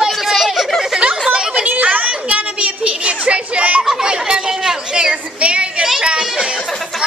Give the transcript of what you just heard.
No, Mama, we need I'm gonna be a pediatrician. Wait, no. Very good practice.